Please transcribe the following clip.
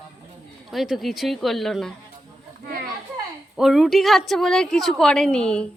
ওই তো কিছুই করলো না, ও রুটি খাচ্ছে বলে কিছু করেনি।